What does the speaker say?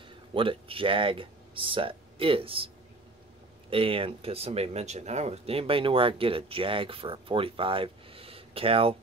What a Jag set is. And because somebody mentioned, anybody know where I get a Jag for a 45 cal?